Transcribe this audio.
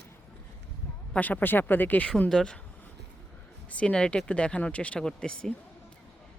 পাশাপাশি আপনাদেরকে সুন্দর সিনারিটা একটু দেখানোর চেষ্টা করতেছি।